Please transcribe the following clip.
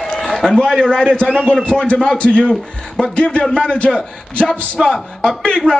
And while you're at it, I'm not going to point them out to you, but give their manager, Japspa, a big round.